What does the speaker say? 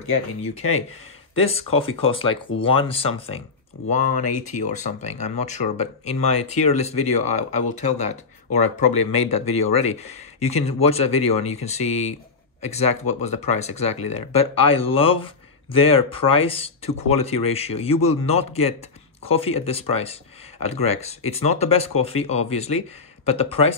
Get in UK. This coffee costs like one something, 180 or something. I'm not sure, but in my tier list video, I will tell that, or I probably have made that video already. You can watch that video and you can see exact what was the price exactly there. But I love their price to quality ratio. You will not get coffee at this price at Greggs. It's not the best coffee, obviously, but the price